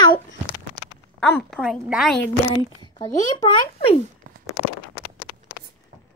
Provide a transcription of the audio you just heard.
Out. I'm prank Danny again, 'cause he pranked me.